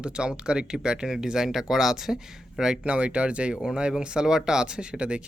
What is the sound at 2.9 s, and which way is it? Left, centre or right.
Speech, right.